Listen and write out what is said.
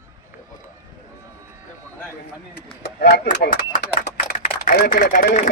அடுத்து போலாம். அதே போல கடலூர்.